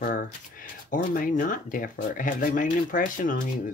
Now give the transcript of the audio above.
Or may not differ. Have they made an impression on you?